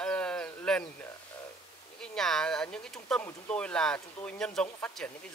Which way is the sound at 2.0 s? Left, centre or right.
Centre.